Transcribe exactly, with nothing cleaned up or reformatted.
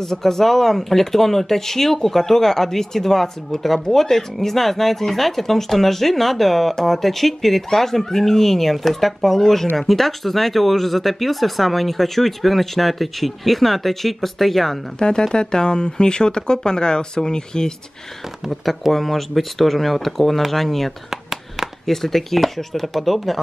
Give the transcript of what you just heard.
Заказала электронную точилку, которая от двести двадцать будет работать. Не знаю, знаете, не знаете о том, что ножи надо а, точить перед каждым применением. То есть так положено. Не так, что, знаете, он уже затопился в самое не хочу и теперь начинаю точить. Их надо точить постоянно. Та-та-та-там. Мне еще вот такой понравился, у них есть. Вот такой, может быть, тоже у меня вот такого ножа нет. Если такие еще что-то подобное.